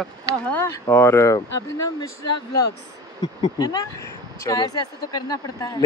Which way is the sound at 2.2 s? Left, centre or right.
Left.